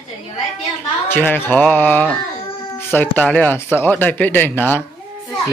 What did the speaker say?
Tsis hais qhov xaws tas li, xaws ob daim peb daim hnav.